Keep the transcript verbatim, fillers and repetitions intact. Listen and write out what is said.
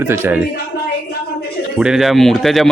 तशा आहे. पुढे ज्या मूर्त्या ज्या.